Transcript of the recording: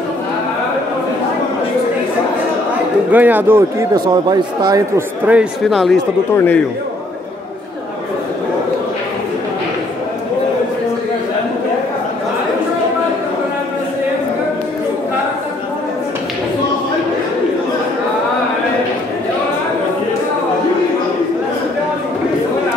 O ganhador aqui, pessoal, vai estar entre os três finalistas do torneio.